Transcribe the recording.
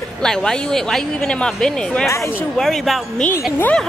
Like, why you even in my business? Why is you worried about me? And now.